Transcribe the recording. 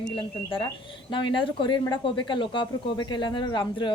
ಅಂತಂತಾರೆ. ನಾವು ಏನಾದರೂ ಕೊರಿಯರ್ ಮಾಡಕ್ಕೆ ಹೋಗ್ಬೇಕಾ, ಲೋಕಾಪುರಕ್ಕೆ ಹೋಗ್ಬೇಕಾ, ಇಲ್ಲಾಂದ್ರೆ.